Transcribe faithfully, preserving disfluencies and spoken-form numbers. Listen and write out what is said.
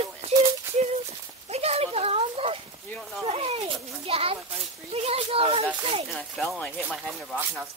Choo choo. We're gonna go on the You don't know how many trees train, Dad. We're gonna go on the train. And I fell and I hit my head in a rock and I was.